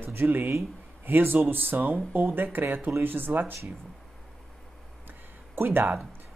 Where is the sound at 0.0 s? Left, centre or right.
Right.